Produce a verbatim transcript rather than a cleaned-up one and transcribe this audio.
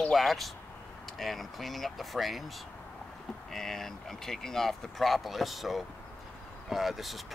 Wax, and I'm cleaning up the frames, and I'm taking off the propolis. So uh, this is